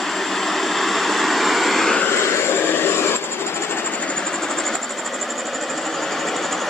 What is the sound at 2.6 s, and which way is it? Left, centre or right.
Vehicle, left.